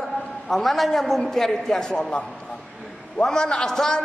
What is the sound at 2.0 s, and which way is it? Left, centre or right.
A man's voice, left.